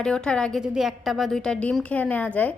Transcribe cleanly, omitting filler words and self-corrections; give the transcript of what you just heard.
ওঠার আগে যদি একটা বা দুইটা ডিম খেয়ে নেওয়া যায়।